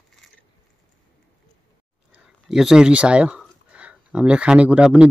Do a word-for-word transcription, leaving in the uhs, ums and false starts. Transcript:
यो चाहिँ रिसायो। हामीले खानेकुरा पनि।